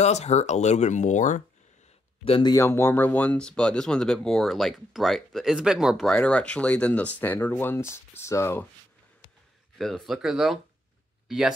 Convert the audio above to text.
Does hurt a little bit more than the warmer ones, but this one's a bit more like bright. It's a bit more brighter actually than the standard ones. So, does it flicker though? Yes.